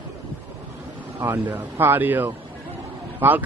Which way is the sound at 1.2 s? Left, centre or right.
Right.